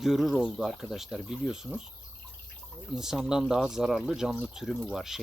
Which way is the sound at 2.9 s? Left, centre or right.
Centre.